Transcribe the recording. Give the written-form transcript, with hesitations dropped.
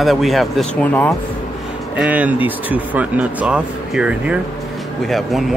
Now that we have this one off and these two front nuts off here and here, we have one more.